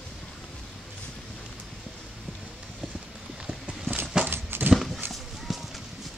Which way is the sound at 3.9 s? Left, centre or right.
Right.